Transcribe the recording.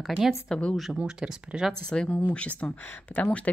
Наконец-то вы уже можете распоряжаться своим имуществом, потому что